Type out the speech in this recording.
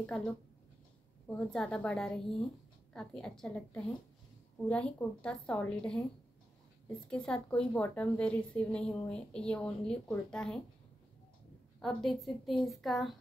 का लुक बहुत ज़्यादा बढ़ा रही है, काफ़ी अच्छा लगता है। पूरा ही कुर्ता सॉलिड है, इसके साथ कोई bottom where receive नहीं हुए, ये ओनली कुर्ता है। आप देख सकते हैं इसका।